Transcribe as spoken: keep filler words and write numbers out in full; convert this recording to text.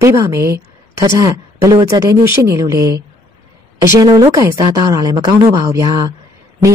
ပေးပါမယ်။ထထဘလို့ကြက်တဲမျိုးရှိနေလို့လေ။အရင်လိုလုတ်ကင်စားသားတာလည်းမကောင်းတော့ပါဘူးဗျာ။ နေ။